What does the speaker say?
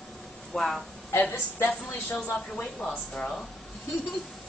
Wow. And this definitely shows off your weight loss, girl.